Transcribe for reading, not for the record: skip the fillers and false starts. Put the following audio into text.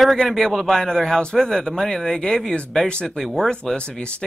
Never going to be able to buy another house with it. The money that they gave you is basically worthless if you stick